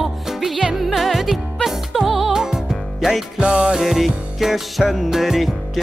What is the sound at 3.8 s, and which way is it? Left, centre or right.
Music, centre.